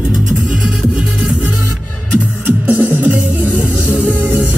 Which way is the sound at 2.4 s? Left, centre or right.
Right.